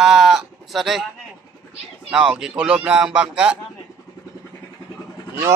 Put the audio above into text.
Sa ni? No, gikulob na ang bangka. Inyo.